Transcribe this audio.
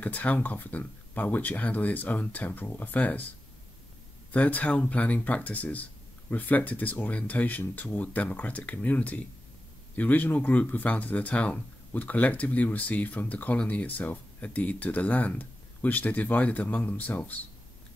A town covenant by which it handled its own temporal affairs. Their town planning practices reflected this orientation toward democratic community. The original group who founded the town would collectively receive from the colony itself a deed to the land, which they divided among themselves.